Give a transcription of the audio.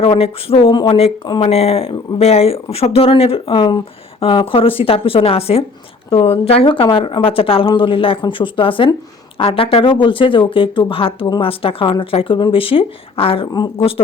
অনেক শ্রম, অনেক মানে ব্যয়, সব ধরনের খরচই তার পিছনে আছে। তো যাই হোক, আমার বাচ্চাটা আলহামদুলিল্লাহ এখন সুস্থ আছেন। আর ডাক্তারও বলছে যে ওকে একটু ভাত এবং মাছটা খাওয়ানো ট্রাই করবেন বেশি, আর গোস্ত।